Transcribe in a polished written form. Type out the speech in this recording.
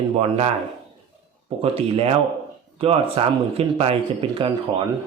นบอลได้ ปกติแล้วยอด 30,000 ขึ้นไปจะเป็นการถอน